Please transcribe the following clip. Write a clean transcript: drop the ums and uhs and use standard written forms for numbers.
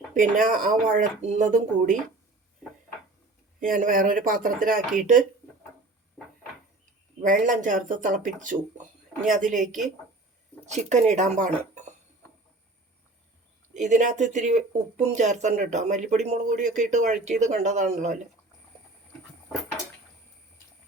പിന്നെ ആ വഴന്നതും കൂടി ഞാൻ വേറൊരു പാത്രത്തിലാക്കിയിട്ട് വെള്ളം ചേർത്ത് തിളപ്പിച്ചു. ഇനി അതിലേക്ക് ചിക്കൻ ഇടാൻ പാണ്. ഇതിനകത്ത് ഇത്തിരി ഉപ്പും ചേർത്തുണ്ട് കേട്ടോ. മല്ലിപ്പൊടി മുളക് പൊടിയൊക്കെ ഇട്ട് വഴറ്റിയത് കണ്ടതാണല്ലോ അല്ലേ.